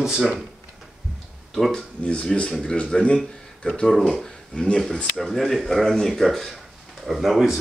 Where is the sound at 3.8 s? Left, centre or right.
Centre.